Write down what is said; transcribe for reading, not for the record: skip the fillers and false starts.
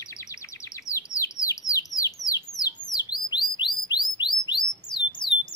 (no speech)